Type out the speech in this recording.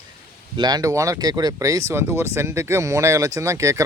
Land owner கேட்கக்கூடிய price வந்து ஒரு சென்ட்டுக்கு 3.5 லட்சம் தான் கேட்குறாங்க.